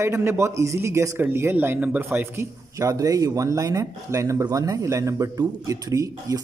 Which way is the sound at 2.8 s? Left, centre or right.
Right.